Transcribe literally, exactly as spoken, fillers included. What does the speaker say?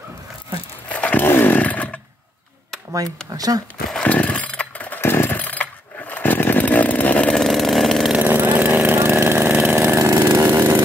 Hai. Mai așa?